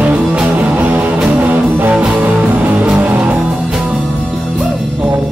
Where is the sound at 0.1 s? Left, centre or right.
Centre.